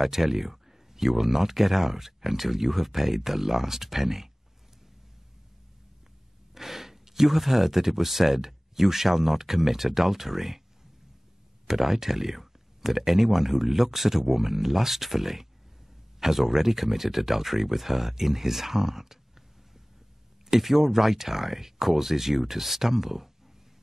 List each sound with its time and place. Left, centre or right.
0.0 s speech: centre
6.5 s speech: centre
11.6 s speech: centre
20.4 s speech: centre